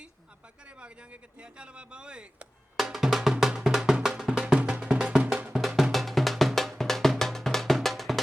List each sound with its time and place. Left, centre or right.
0.8 s a man's voice: centre
2.7 s music: centre
5.5 s music: centre